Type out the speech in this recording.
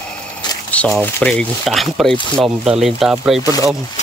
ផ្សងព្រេងតាមព្រៃភ្នំទៅលេងតាមព្រៃភ្នំ។